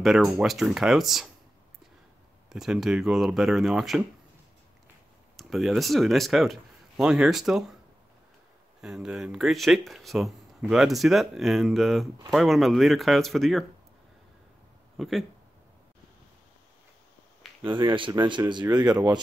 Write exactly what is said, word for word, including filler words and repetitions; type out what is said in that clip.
Better Western coyotes. They tend to go a little better in the auction. But yeah, this is a really nice coyote. Long hair still, and in great shape. So I'm glad to see that, and uh, probably one of my later coyotes for the year. Okay. Another thing I should mention is you really gotta watch